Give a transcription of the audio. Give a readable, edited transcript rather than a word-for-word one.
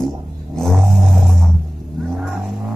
(no speech)